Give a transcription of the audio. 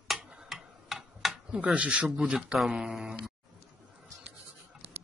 Ну, конечно, еще будет там.